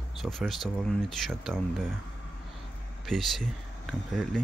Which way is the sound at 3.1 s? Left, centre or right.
Centre.